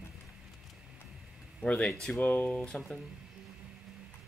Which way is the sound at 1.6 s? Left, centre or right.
Left.